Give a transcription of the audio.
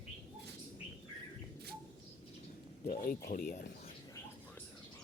Jay Khodiyar.